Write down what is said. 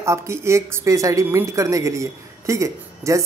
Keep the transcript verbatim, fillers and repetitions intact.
आपकी एक space ID mint करने के लिए, ठीक है। जैसे।